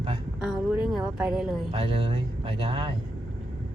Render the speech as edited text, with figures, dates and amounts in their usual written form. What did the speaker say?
อ้าวรู้ได้ไงว่าไปได้เลย ไปเลย ไปได้